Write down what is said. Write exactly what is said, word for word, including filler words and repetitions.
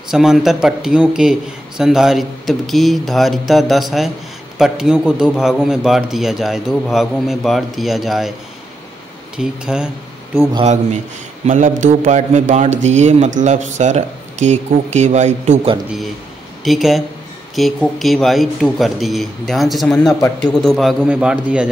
समांतर पट्टियों के संधारित्र की धारिता दस है। पट्टियों को दो भागों में बांट दिया जाए, दो भागों में बांट दिया जाए, ठीक है, टू भाग में, मतलब दो पार्ट में बांट दिए, मतलब सर के को के बाई टू कर दिए, ठीक है, के को के बाई टू कर दिए। ध्यान से समझना, पट्टियों को दो भागों में बांट दिया जाए।